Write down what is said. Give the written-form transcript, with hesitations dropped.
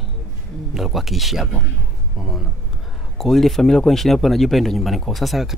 Ndio alikuwa akiishi hapo. Umeona? Kwa hiyo ile familia kwa nchi hapo najua pale ndio nyumbani kwao. Sasa.